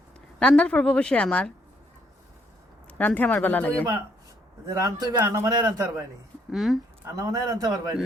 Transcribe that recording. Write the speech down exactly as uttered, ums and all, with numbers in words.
রান্নার পর্ব বসে আমার রান্ধে আমার ভালো লাগে। রানতে হইবে, আনা মানে রানতে পারবানি। হুম। আনা মানে রানতে পারবানি।